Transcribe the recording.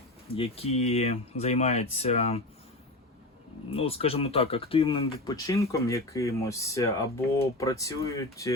Які займаються, ну, скажімо так, активним відпочинком якимось, або працюють.